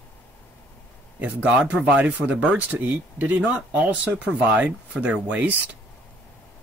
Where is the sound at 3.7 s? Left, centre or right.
Right.